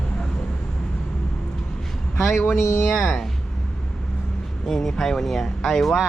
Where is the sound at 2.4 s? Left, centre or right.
Left.